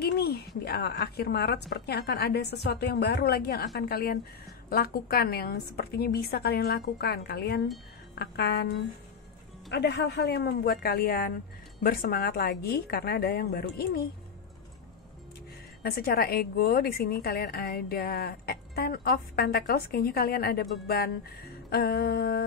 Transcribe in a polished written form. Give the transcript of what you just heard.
Nih di akhir Maret sepertinya akan ada sesuatu yang baru lagi yang akan kalian lakukan, yang sepertinya bisa kalian lakukan. Kalian akan ada hal-hal yang membuat kalian bersemangat lagi karena ada yang baru ini. Nah, secara ego di sini kalian ada Ten of Pentacles, kayaknya kalian ada beban.